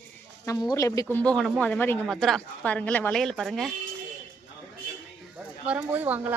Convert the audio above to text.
நம்ம ஊரில் எப்படி கும்பகோணமோ அதே மாதிரி இங்கே மதுரா பாருங்களேன். வளையல் பாருங்கள், வரும்போது வாங்கலாம்.